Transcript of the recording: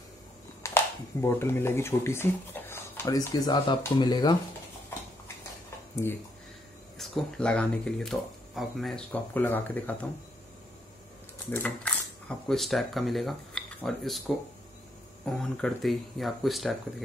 Bottle मिलेगी छोटी सी, और इसके साथ आपको मिलेगा ये इसको लगाने के लिए। तो अब मैं इसको आपको लगा के दिखाता हूँ। देखो आपको इस टाइप का मिलेगा और इसको ऑन करते ही ये आपको इस टाइप का दिखेगा।